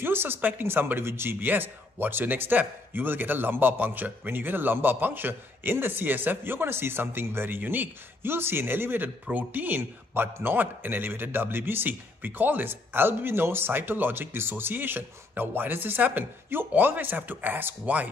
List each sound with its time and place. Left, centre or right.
0.0 s speech: right